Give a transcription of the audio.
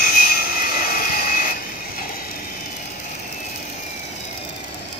(no speech)